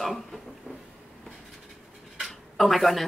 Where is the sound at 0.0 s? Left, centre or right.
Centre.